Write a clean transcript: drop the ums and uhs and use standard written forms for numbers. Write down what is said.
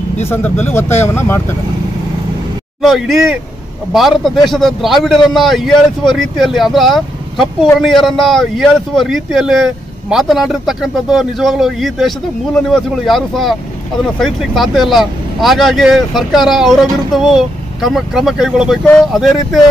ಈ ಸಂದರ್ಭದಲ್ಲಿ ಒತ್ತಾಯವನ್ನು ಮಾಡ್ತೇವೆ. ಇಡೀ ಭಾರತ ದೇಶದ ದ್ರಾವಿಡರನ್ನ ಹೀಯಾಳಿಸುವ ರೀತಿಯಲ್ಲಿ, ಅಂದ್ರೆ ಕಪ್ಪು ವರ್ಣೀಯರನ್ನ ಹೀಯಾಳಿಸುವ ರೀತಿಯಲ್ಲಿ ಮಾತನಾಡಿರ್ತಕ್ಕಂಥದ್ದು ನಿಜವಾಗ್ಲೂ ಈ ದೇಶದ ಮೂಲ ನಿವಾಸಿಗಳು ಯಾರೂ ಸಹ ಅದನ್ನು ಸಹಿಸಲಿಕ್ಕೆ ಸಾಧ್ಯ ಇಲ್ಲ. ಹಾಗಾಗಿ ಸರ್ಕಾರ ಅವರ ವಿರುದ್ಧವೂ ಕ್ರಮ ಕೈಗೊಳ್ಳಬೇಕು. ಅದೇ ರೀತಿ.